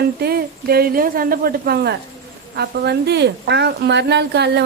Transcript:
வந்துட்டு டெய்லியும் சண்டை போட்டுப்பாங்க. அப்போ வந்து மறுநாள் காலைல.